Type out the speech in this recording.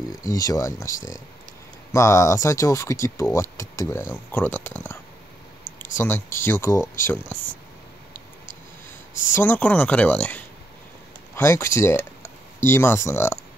印象がありまして、まあ、朝重複切符終わってってぐらいの頃だったかな。そんな記憶をしております。その頃の彼はね、早口で言い回すのが